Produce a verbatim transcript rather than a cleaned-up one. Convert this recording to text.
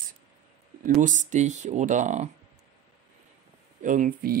lustig oder irgendwie.